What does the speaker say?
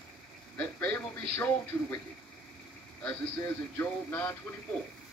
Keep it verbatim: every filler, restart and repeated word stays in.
Let favor be shown to the wicked, as it says in Job nine twenty-four.